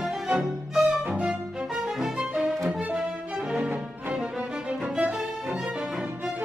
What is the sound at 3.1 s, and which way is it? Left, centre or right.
Music, centre.